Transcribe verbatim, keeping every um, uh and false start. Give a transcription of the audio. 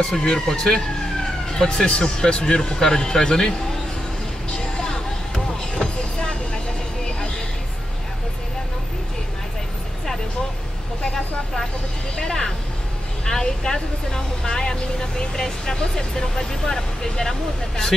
Peço dinheiro, pode ser? Pode ser se eu peço dinheiro pro cara de trás ali? Então, bom, você que sabe, mas a gente, a gente aconselha não pedir, mas aí você que sabe, eu vou, vou pegar a sua placa, eu vou te liberar. Aí, caso você não arrumar, a menina vem e empresta pra você, você não pode ir embora, porque gera multa, tá? Sim.